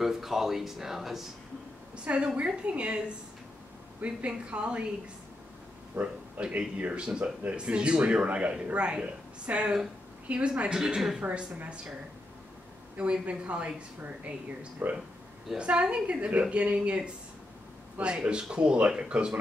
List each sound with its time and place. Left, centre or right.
0.0 s speech: centre
2.0 s speech: centre
4.0 s a woman's voice: centre
5.9 s a woman's voice: right
10.8 s speech: centre
12.9 s a woman's voice: centre